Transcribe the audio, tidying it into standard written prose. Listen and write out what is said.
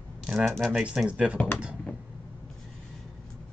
And that makes things difficult.